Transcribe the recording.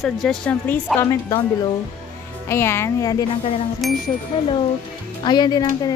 Suggestion, please comment down below. Ayan, yan din ang kanilang handshake. Hello. Ayan din ang kanilang